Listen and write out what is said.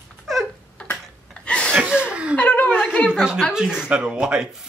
I don't know where that came from. Imagine if Jesus had a wife.